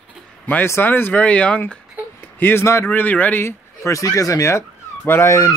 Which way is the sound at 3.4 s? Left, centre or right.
Left.